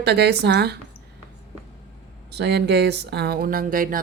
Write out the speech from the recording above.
Ta guys ha. So ayan guys, unang guide.